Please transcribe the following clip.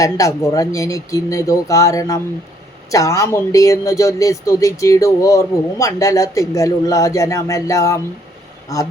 ദണ്ഡം കുറഞ്ഞെനിക്കിന്നിതു കാരണം. ചാമുണ്ടി എന്ന് ചൊല്ലി സ്തുതിച്ചിടുവോർ ഭൂമണ്ഡലത്തിങ്കലുള്ള ജനമെല്ലാം.